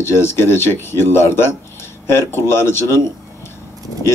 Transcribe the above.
Gelecek yıllarda her kullanıcının.